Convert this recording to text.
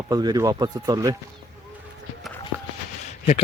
वापस घरी वापस चाललोय.